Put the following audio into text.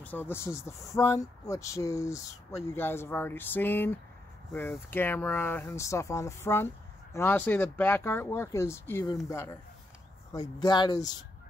So this is the front, which is what you guys have already seen with Gamera and stuff on the front. And honestly, the back artwork is even better. Like, that is